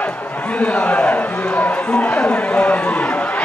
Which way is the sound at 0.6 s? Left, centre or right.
Left.